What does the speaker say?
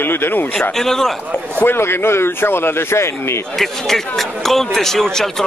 Lui denuncia. È naturale. Quello che noi denunciamo da decenni. Che Conte sia un cialtrone.